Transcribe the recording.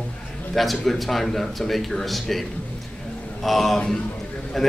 That's a good time to make your escape. And